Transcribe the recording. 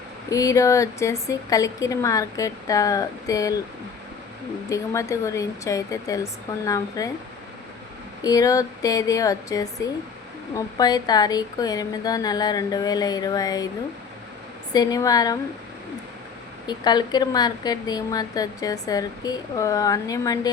ఈరోజు వచ్చేసి కలికిరి మార్కెట్ దిగుమతి గురించి అయితే తెలుసుకుందాం ఫ్రెండ్స్. ఈరోజు తేదీ వచ్చేసి 30 తారీఖు 8వ నెల 2025 శనివారం. ఈ కలికిరి మార్కెట్ దిగుమతి వచ్చేసరికి అన్ని మండీ.